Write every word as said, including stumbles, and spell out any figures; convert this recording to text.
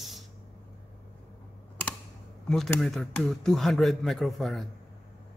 Multimeter to two hundred microfarad.